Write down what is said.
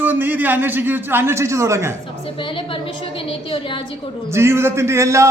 നീതി അന്വേഷിച്ചു തുടങ്ങ. सबसे पहले परमेश्वर की नीति और राज्य को ढूंढो। ജീവിതത്തിന്റെ എല്ലാ